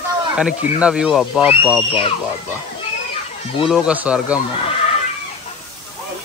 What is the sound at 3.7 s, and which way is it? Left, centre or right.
Speech, centre.